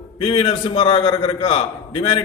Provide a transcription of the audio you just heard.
PV Narasimha Rao గారు కనుక demonetisation.